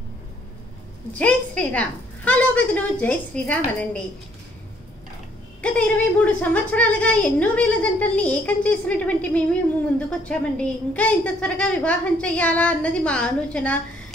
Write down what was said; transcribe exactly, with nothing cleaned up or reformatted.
జై శ్రీరామ్. హలో బదులు జై శ్రీరామ్ అనండి. గత ఇరవై మూడు సంవత్సరాలుగా ఎన్నో వేల జంటల్ని ఏకం చేసినటువంటి మేము ముందుకొచ్చామండి. ఇంకా ఇంత త్వరగా వివాహం చేయాలా అన్నది మా ఆలోచన.